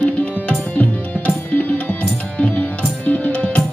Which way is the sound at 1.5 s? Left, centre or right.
Left.